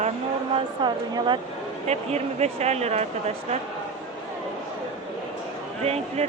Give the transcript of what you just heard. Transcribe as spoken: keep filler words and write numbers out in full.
Normal sardunyalar hep yirmi beşer lira arkadaşlar. Renkleri.